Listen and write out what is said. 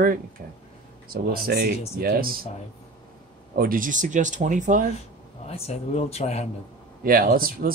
Okay. So we'll say yes. 25. Oh, did you suggest 25? I said we'll try 100. Yeah, let's.